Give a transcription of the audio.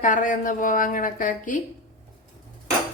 കറയൊന്ന് പോവാൻ കണക്കാക്കി.